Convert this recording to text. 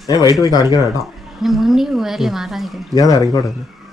ഞാൻ വൈകിട്ട് പോയി കാണിക്കണം കേട്ടോ. പിന്നെ 3 മണിക്ക് പോയാലേ മാറാൻ നിൽക്കുന്നു. ഞാൻ ഇറങ്ങിക്കോട്ടെ.